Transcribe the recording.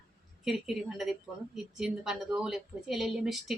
ಕಿರಿಕಿರಿ ಪಂಡದು ಇಪ್ಪುನು ಇಜ್ಜಿಂದು ಪಂಡದು ಓಲು ಇಪ್ಪುಜಿ ಎಲ್ಲೆಲ್ಲಿ ಮಿಸ್ಟೇಕ್.